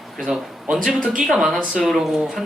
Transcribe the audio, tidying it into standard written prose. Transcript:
그래서 언제부터 끼가 많았어요라고 한.